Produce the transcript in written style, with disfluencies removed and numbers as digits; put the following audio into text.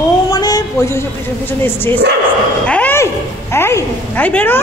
ও মানে ওই যে পেছনে পেছনে এসছে, এই এই এই বেরো।